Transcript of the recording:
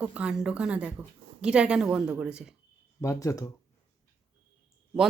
কাণ্ডখানা দেখো, গিটার কেন বন্ধ করেছে? বাজছে তো। বন্ধ।